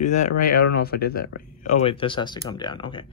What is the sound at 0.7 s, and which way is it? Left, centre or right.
Speech, left.